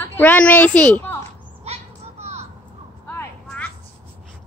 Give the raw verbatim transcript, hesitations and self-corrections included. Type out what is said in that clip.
Run, Macy. All right.